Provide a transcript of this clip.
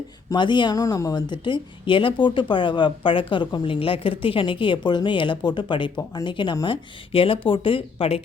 மதியானம் நம்ம வந்துட்டு இலை போட்டு பழக்கம் இருக்கும் இல்லைங்களா? கிருத்திகை அன்னைக்கு எப்பொழுதுமே இலை போட்டு படைப்போம். அன்றைக்கி நம்ம இலை போட்டு படைக்க.